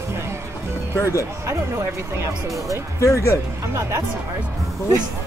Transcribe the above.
Very good. I don't know everything, absolutely. Very good. I'm not that smart. Well,